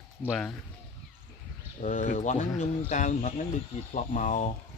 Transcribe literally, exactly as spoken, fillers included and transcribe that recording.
បាទ អឺវត្តហ្នឹងខ្ញុំកាលមឹកហ្នឹងដូចជាធ្លាប់មក។